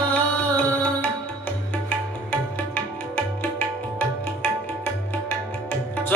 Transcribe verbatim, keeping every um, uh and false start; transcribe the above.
(no speech)